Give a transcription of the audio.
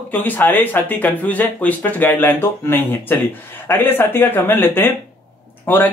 क्योंकि सारे साथी कंफ्यूज है, कोई स्पष्ट गाइडलाइन तो नहीं है। चलिए अगले साथी का कमेंट लेते हैं। और।